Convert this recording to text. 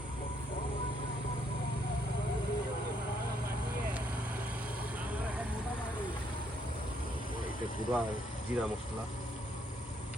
এটা গুঁড়া জিরা মশলা।